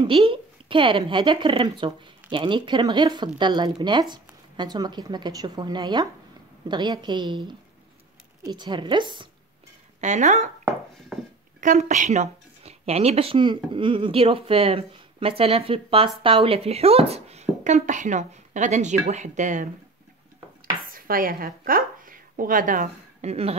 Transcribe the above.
عندي كارم، هذا كرمته، يعني كرم غير في الضله البنات. هانتوما كيف ما كتشوفوا هنايا دغيا كي يتهرس. أنا كنطحنو يعني باش نديرو في مثلا في الباستا ولا في الحوت كنطحنو. غادا نجيب واحد الصفايه هكا وغادا.